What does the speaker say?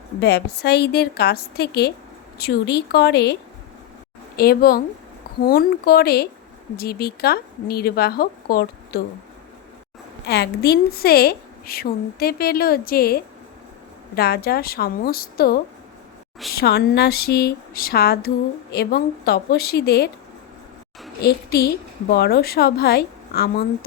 ব্যবসায়ীদের কাছ থেকে চুরি করে এবং খুন করে জীবিকা নির্বাহ করত। একদিন সে শুনতে পেল যে রাজা সমস্ত সন্ন্যাসী, সাধু এবং তপস্বীদের একটি বড় সভায় আমন্ত্রণ।